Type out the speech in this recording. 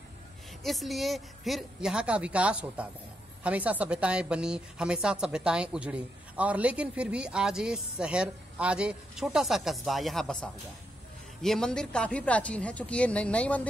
इसलिए फिर यहाँ का विकास होता गया। हमेशा सभ्यताएं बनी, हमेशा सभ्यताएं उजड़ी, और लेकिन फिर भी आज ये शहर, आज ये छोटा सा कस्बा यहाँ बसा हुआ है। ये मंदिर काफ़ी प्राचीन है, चूँकि ये नई मंदिर।